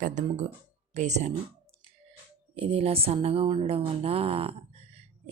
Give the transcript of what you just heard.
పెద్ద ముగ్గు వేశాను. ఇది ఇలా సన్నగా ఉండడం వల్ల.